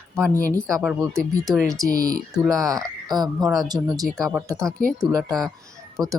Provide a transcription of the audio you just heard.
বানিয়ে নিই। কাভার বলতে ভিতরের যেই তুলা ভরার জন্য যে কাভারটা থাকে, তুলাটা প্রথমে।